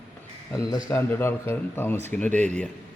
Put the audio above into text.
നല്ല സ്റ്റാൻഡേർഡ് ആൾക്കാരും താമസിക്കുന്ന ഒരു ഏരിയ.